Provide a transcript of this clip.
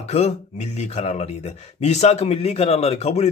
Milli kararlarıydı. Misak-ı Milli kararları kabul